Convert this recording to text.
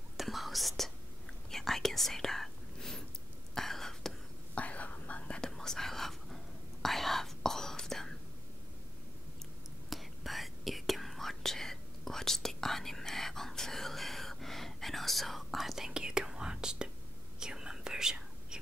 The most. Yeah, I can say that. I love manga the most. I have all of them. But you can watch the anime on Hulu, and also I think you can watch the human version.